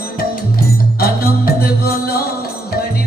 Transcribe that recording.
আনন্দে বল। হরি।